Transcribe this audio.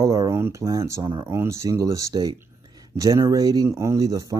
Our own plants on our own single estate, generating only the